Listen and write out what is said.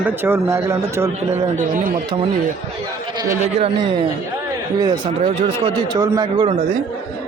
అంటే చెవులు మేకలు అంటే చెవులు పిల్లలు అంటే ఇవన్నీ మొత్తం అన్ని ఇవే. వీళ్ళ దగ్గర అన్ని ఇవే తెస్తాను. రేపు చూసుకోవచ్చు. ఈ చెవుల మేక కూడా ఉండదు.